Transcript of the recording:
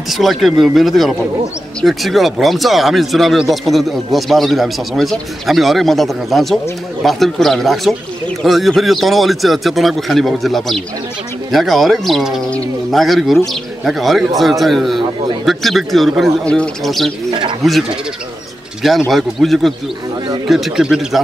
त्यसको लागि के मेहनतै गर्नु पर्दैन। एक किसिमको एउटा भ्रम छ। हामी चुनाव 10-15 10-12 दिन हामीसँग समय छ, हामी हरेक मतदाताकहाँ जान्छौँ, वास्तविक कुरा हामी राख्छौँ। र यो फेरि यो तनहुँ अलिक चेतनाको खानी भएको जिल्ला पनि हो। यहाँका हरेक नागरिकहरू, यहाँका हरेक चाहिँ व्यक्तिहरू पनि अलि चाहिँ बुझेको, ज्ञान भएको, बुझेको, के ठिक के बेठिक।